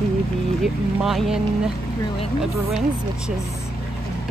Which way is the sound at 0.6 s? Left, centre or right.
Centre.